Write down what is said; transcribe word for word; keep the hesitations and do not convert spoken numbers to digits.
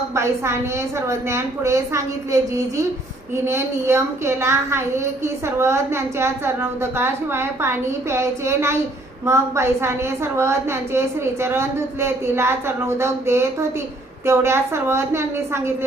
बाईसाने सर्वज्ञांपुढे सांगितले, जीजी, हिने नियम केला आहे की सर्वज्ञांच्या चरणोदकाशिवाय पाणी प्यायचे नाही. मग बाईसाने सर्वज्ञांचे श्रीचरण धुतले, तिला चरणोदक देत होती. तेवढ्यात सर्वज्ञांनी सांगितले.